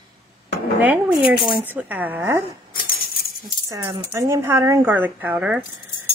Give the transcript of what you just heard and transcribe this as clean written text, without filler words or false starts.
Then we are going to add some onion powder and garlic powder.